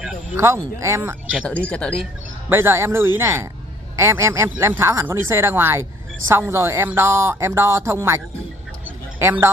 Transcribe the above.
Không, em trật tự đi, trật tự đi. Bây giờ em lưu ý này, em tháo hẳn con IC ra ngoài, xong rồi em đo thông mạch. Em đo.